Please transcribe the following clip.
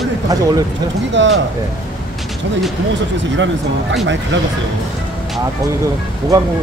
다시 원래 저기가 네. 저는 이 금호건설 쪽에서 일하면서 땅이 많이 갈라졌어요. 아, 거기 그 보강공.